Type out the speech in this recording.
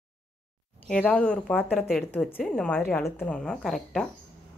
ஏதாவது ஒரு பாத்திரத்தை எடுத்து வச்சு இந்த மாதிரி அழுத்தினோன்னா கரெக்டாக.